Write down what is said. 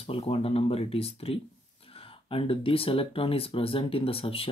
Quantum number it is 3, and this electron is present in the subshell.